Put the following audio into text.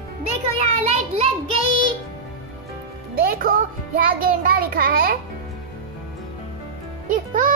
देखो यहाँ लाइट लग गई। देखो यहाँ गेंडा लिखा है।